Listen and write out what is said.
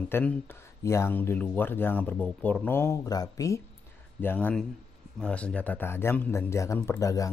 Konten yang di luar jangan berbau pornografi, jangan senjata tajam, dan jangan perdagangan.